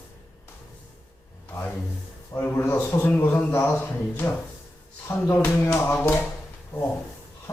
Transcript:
아이, 얼굴에서 솟은 곳은 다 산이죠. 산도 중요하고 또.